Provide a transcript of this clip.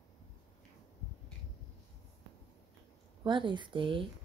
What is day?